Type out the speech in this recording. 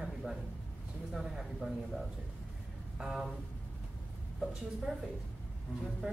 Happy bunny. She was not a happy bunny about it. But she was perfect. She was perfect.